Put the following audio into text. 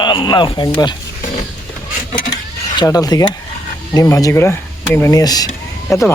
নাও একবার চাটাল থেকে ডিম ভাজি করে ডিমটা নিয়ে এসছি। এত।